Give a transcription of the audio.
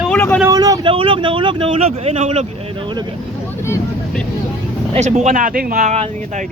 Nahulog, oh, nahulog, nahulog, nahulog, nahulog. Eh, nahulog, eh, nahulog. Eh, subukan natin, makakaano tayo.